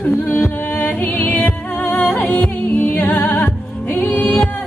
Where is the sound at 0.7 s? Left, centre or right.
Left.